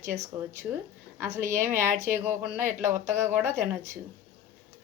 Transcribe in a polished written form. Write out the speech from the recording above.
చేసుకోవచ్చు. అసలు ఏమి యాడ్ చేయకోకుండా ఇట్లా ఉత్తగా కూడా తినచ్చు.